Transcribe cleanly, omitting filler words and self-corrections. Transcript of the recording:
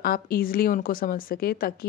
आप इजीली उनको समझ सके, ताकि।